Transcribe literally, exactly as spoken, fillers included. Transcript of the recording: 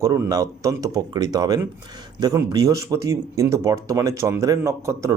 করুন না, অত্যন্ত উপকৃত হবেন। দেখুন, বৃহস্পতি কিন্তু বর্তমানে চন্দ্রের নক্ষত্র।